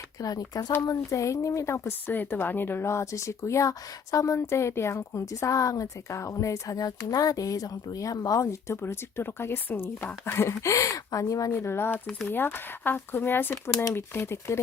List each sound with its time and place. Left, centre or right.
0.2 s a woman's voice: left
8.6 s a woman's voice: left
11.5 s a woman's voice: left